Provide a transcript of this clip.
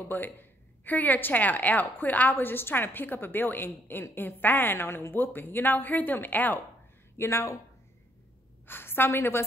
But hear your child out. Quit always just trying to pick up a belt and find on and whooping. You know, hear them out. You know, so many of us.